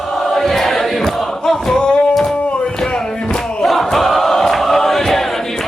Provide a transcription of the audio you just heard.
Ho, ho, Jeronimo!